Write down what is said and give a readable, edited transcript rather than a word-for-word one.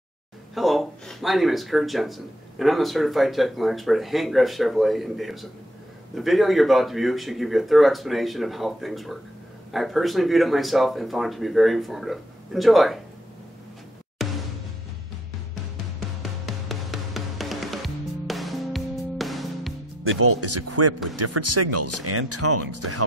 Hello, my name is Kurt Jensen, and I'm a certified technical expert at Hank Greff Chevrolet in Davison. The video you're about to view should give you a thorough explanation of how things work. I personally viewed it myself and found it to be very informative. Enjoy! The Volt is equipped with different signals and tones to help.